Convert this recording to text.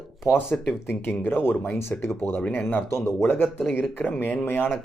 Positive திங்கிங்கிற ஒரு mind செட்டுக்கு போகுது. அப்படின்னு என்ன அர்த்தம்? இந்த உலகத்தில் இருக்கிற மேன்மையான